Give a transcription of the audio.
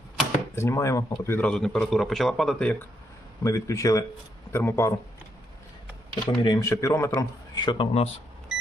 Знімаємо, от відразу температура почала падати, як ми відключили термопару. І поміряємо ще пірометром, що там у нас.